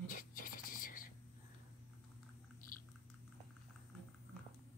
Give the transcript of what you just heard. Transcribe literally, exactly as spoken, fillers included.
Yes, yes, yes, yes, yes.